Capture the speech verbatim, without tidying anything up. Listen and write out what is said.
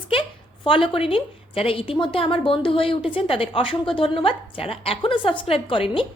Follow করে নিন। যারা ইতিমধ্যে আমার বন্ধু হয়ে উঠেছেন তাদের অসংখ্য ধন্যবাদ। যারা এখনও সাবস্ক্রাইব করেননি।